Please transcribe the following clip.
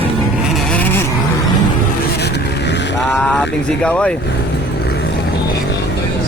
Grabing sigaw oy.